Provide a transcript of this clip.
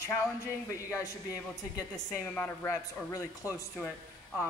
Challenging, but you guys should be able to get the same amount of reps or really close to it.